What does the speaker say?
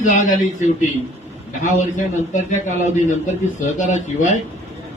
जाग आली शेवटी 10 वर्षानंतरच्या कालावधीनंतर की सहकाराशिवाय.